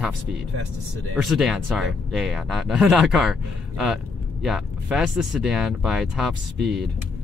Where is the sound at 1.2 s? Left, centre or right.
Centre.